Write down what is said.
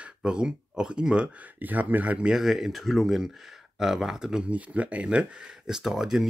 Warum auch immer, ich habe mir halt mehrere Enthüllungen erwartet und nicht nur eine. Es dauert ja